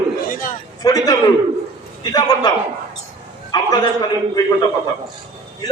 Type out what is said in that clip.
পড়িতাম, কিতা করতাম, আমরা খালি বেশি কথা।